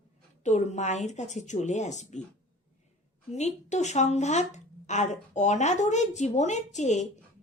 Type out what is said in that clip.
তোর মায়ের কাছে চলে আসবি। নিত্য সংঘাত আর অনাদরের জীবনের চেয়ে।